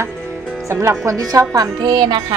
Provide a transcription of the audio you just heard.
สำหรับคนที่ชอบความเท่นะคะ